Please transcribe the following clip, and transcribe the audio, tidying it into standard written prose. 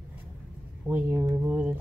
When you remove the